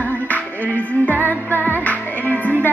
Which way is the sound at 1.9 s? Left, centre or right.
Left.